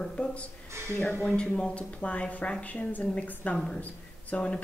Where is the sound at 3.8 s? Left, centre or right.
Left.